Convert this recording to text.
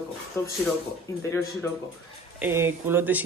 Top Siroko, interior Siroko, culote.